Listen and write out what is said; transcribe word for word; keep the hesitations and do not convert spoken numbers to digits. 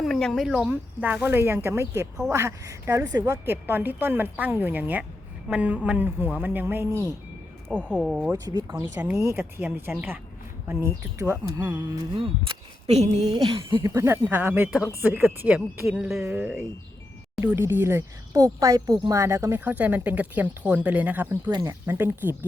มันยังไม่ล้ม ดาก็เลยยังจะไม่เก็บ เพราะว่าดารู้สึกว่าเก็บตอนที่ต้นมันตั้งอยู่อย่างเงี้ย มันมันหัวมันยังไม่นี่ โอ้โห ชีวิตของดิฉันนี่กระเทียมดิฉันค่ะ วันนี้จุ๊วๆอื้อหือ ปีนี้ ปนัดดาไม่ต้องซื้อกระเทียมกินเลย ดูดีๆเลย ปลูกไปปลูกมาดาก็ไม่เข้าใจมันเป็นกระเทียมโทนไปเลยนะคะเพื่อนๆเนี่ยมันเป็นกีบ